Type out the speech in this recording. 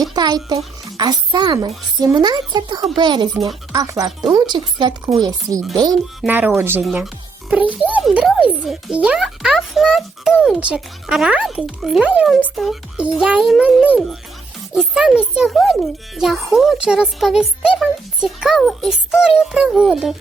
Вітайте! А саме 17 березня Афлатунчик святкує свій день народження. Привіт, друзі! Я Афлатунчик, радий знайомству. І я іменинник. І саме сьогодні я хочу розповісти вам цікаву історію пригоду.